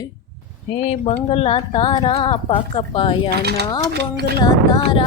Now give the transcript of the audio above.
હે બંગલા તારા પાકા પાયાના, બંગલા તારા.